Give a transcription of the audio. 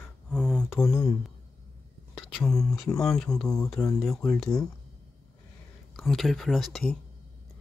돈은 대충 10만원 정도 들었는데요. 골드 강철 플라스틱.